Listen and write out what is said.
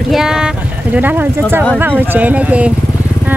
Thia tụi đó là cho vào chế này thì.